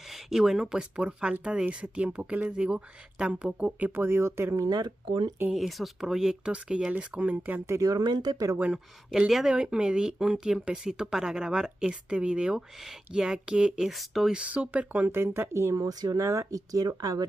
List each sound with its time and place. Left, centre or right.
0.1 s speech: centre
3.9 s speech: right
5.6 s speech: centre; by 7.6 s right
7.8 s speech: right
8.7 s speech: centre
13.8 s speech: centre
14.3 s speech: right
15.0 s speech: right
15.7 s speech: right